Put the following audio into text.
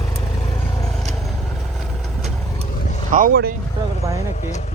अवघड आहे, स्ट्रगल भयानक आहे.